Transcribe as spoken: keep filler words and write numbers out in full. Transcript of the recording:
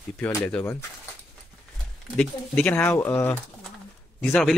The pure leather one. They, they can have, uh, these are available.